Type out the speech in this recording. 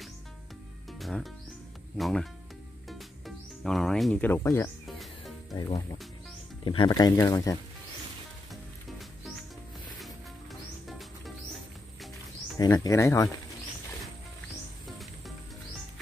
Đó, ngon nè. Ngon nào nấy như cái đũa vậy đó. Đây qua thêm hai ba cây nữa cho các bạn xem. Đây là cái đấy thôi.